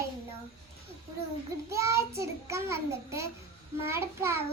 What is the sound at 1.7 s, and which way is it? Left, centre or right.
A child's voice, centre.